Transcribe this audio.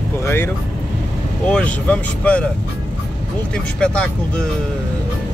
Porreiro. Hoje vamos para o último espetáculo de